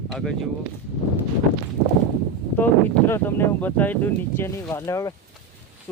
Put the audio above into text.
આગળ જુઓ. તો મિત્રો, તમને હું બતાવી દઉં નીચેની વાલળ.